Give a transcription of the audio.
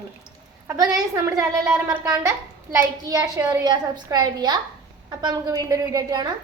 അപ്പോൾ ഗൈസ്, നമ്മുടെ ചാനൽ എല്ലാവരും മറക്കാണ്ട് ലൈക്ക് ചെയ്യുക, ഷെയർ ചെയ്യുക, സബ്സ്ക്രൈബ് ചെയ്യുക. അപ്പോൾ നമുക്ക് വീണ്ടും ഒരു വീഡിയോ ആയിട്ട് കാണാം.